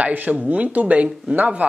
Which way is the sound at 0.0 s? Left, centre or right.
Right.